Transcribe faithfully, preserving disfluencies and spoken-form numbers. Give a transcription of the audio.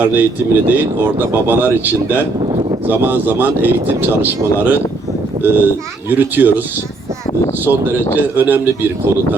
Eğitimini değil, orada babalar için de zaman zaman eğitim çalışmaları e, yürütüyoruz. E, son derece önemli bir konu.